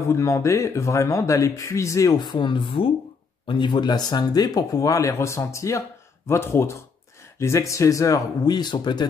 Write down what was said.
Vous demander vraiment d'aller puiser au fond de vous, au niveau de la 5D, pour pouvoir les ressentir, votre autre. Les ex-chasers, oui, sont peut-être